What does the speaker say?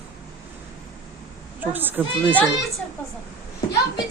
Çok sıkıntılı insanlar. Ben çarpasam. Ya bir.